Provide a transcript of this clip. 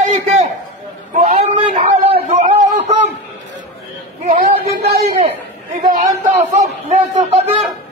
الملائكة تؤمن على دعائكم في هذه الليلة. إذا أنت أصبت ليلة القدر.